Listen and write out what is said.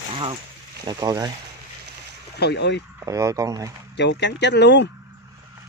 Không. Để coi coi. Thôi ơi. Trời ơi con này. Chuột cắn chết luôn.